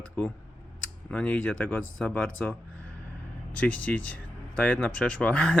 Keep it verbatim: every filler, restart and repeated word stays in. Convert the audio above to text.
No nie idzie tego za bardzo czyścić. Ta jedna przeszła.